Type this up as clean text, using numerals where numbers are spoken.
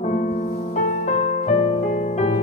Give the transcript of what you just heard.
(no speech)